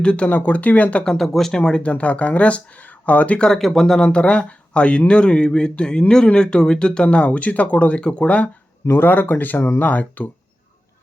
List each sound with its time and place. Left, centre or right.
0.0 s speech: centre
0.3 s speech: left
1.0 s speech: centre
1.9 s speech: left
3.3 s speech: centre
4.0 s speech: left
8.9 s speech: left